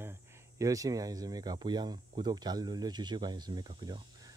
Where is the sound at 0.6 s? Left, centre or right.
Centre.